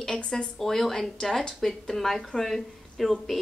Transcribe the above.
Excess oil and dirt with the micro little bead.